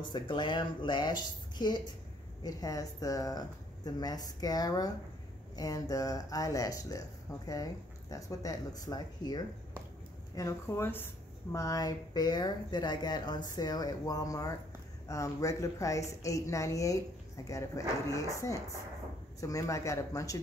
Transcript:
It's the GlamLash kit. It has the mascara and the eyelash lift, okay? That's what that looks like here. And of course, my bear that I got on sale at Walmart, regular price $8.98. I got it for 88 cents. So remember, I got a bunch of